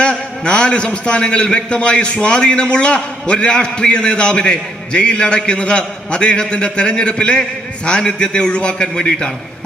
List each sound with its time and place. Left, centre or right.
0.0 s a man's voice: left